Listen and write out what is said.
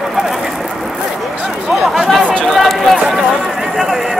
練習試合。中のアタックが続いて。